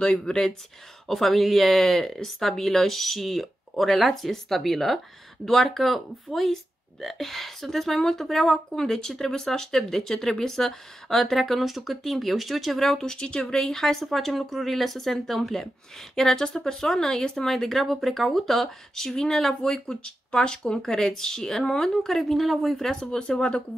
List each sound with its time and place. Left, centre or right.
0.0 s speech: centre
1.0 s speech: centre
22.9 s speech: centre